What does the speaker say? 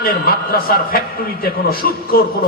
মাদ্রাসার ফ্যাক্টরিতে কোনো সুদখোর, কোনো